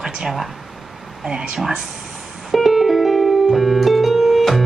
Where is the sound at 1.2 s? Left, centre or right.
Right.